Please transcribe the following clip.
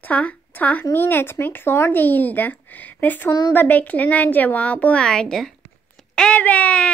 Tahmin etmek zor değildi ve sonunda beklenen cevabı verdi. Evet.